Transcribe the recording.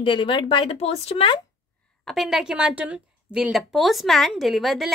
Delivered by the postman? അപ്പം എന്താക്കി മാറ്റും? Will the postman deliver the